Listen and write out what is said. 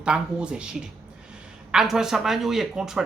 တန်း90ရှိတယ်။ Antoine Semenyo ရဲ့ contract